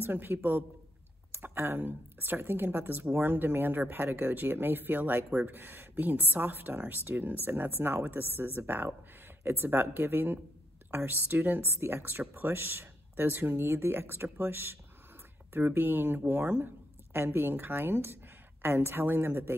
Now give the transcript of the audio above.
When people start thinking about this warm demander pedagogy, it may feel like we're being soft on our students, and that's not what this is about. It's about giving our students the extra push, those who need the extra push, through being warm and being kind and telling them that they